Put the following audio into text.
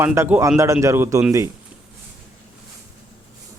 పంటకు అందడం జరుగుతుంది.